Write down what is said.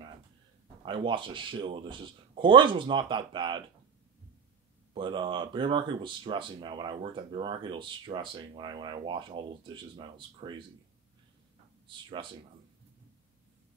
Man. I washed a shitload of dishes. Coors was not that bad. But Beer Market was stressing, man. When I worked at Beer Market, it was stressing. When I washed all those dishes, man, it was crazy. Stressing, man.